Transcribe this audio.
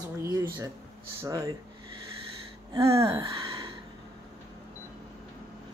Well use it. So.